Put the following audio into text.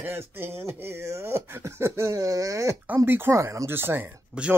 Nasty in here. I'm be crying, I'm just saying. But you